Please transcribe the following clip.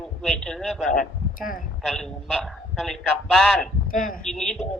ไว้เถอะแบบ ค่ะ ก็เลยมาก็เลยกลับบ้าน ค่ะ ทีนี้เดิน